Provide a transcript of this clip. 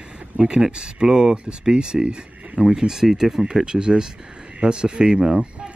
We can explore the species and we can see different pictures. That's the female.